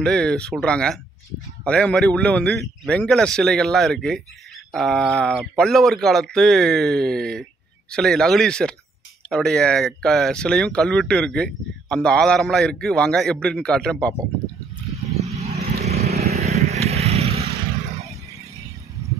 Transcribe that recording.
சொல்கிறாங்க. அதே மாதிரி உள்ளே வந்து வெண்கல சிலைகள்லாம் இருக்குது. பல்லவர் காலத்து சிலை லகுலீசர் அவருடைய சிலையும் கல்வெட்டும் இருக்குது. அந்த ஆதாரமெல்லாம் இருக்குது. வாங்க எப்படி இருக்குன்னு காட்டுறேன், பார்ப்போம்.